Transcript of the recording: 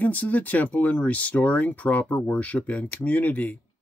Of the temple in restoring proper worship and community.